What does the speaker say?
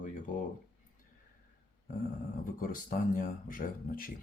Його використання вже вночі.